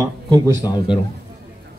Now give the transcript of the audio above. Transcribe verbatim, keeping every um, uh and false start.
Con quest'albero.